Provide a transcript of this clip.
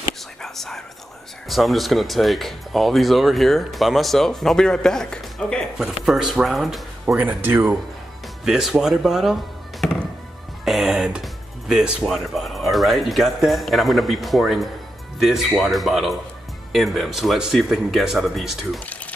You sleep outside with a loser. So I'm just going to take all these over here by myself, and I'll be right back. Okay. For the first round, we're going to do this water bottle and this water bottle, all right? You got that? And I'm going to be pouring this water bottle in them. So let's see if they can guess out of these two.